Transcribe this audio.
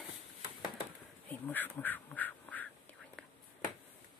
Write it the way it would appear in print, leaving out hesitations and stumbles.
Эй, мышь, мышь, мышь, мышь. Тихонько.